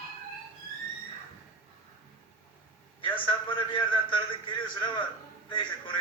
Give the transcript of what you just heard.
Ya sen bana bir yerden tanıdık geliyorsun ama neyse, konuyu.